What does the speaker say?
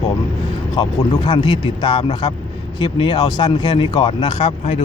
ผมขอบคุณทุกท่านที่ติดตามนะครับ คลิปนี้เอาสั้นแค่นี้ก่อนนะครับให้ดู